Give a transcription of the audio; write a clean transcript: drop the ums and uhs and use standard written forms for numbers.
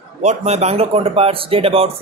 What my Bangalore counterparts did about